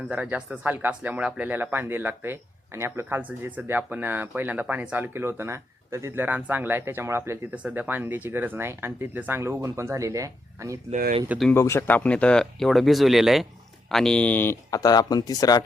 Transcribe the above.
जरा जास्तच हलका असल्यामुळे आपल्याला याला पाणी द्यायला लागतंय. आणि आपलं खालचं जे सध्या आपण पहिल्यांदा पाणी चालू केलं होतं ना, तर तिथलं रान चांगलं आहे, त्याच्यामुळे आपल्याला तिथं सध्या पाणी द्यायची गरज नाही. आणि तिथलं चांगलं उगून पण झालेलं आहे. आणि इथलं इथं तुम्ही बघू शकता, आपण इथं एवढं भिजवलेलं आहे. आणि आता आपण तिसरा.